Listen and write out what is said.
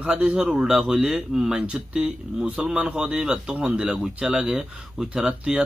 Hádisor uldha hoilé maincótti musolman hoóde íbattú hondila guccá lage, uitarattú yá.